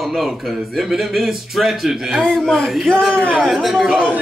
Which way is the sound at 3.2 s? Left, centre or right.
Right.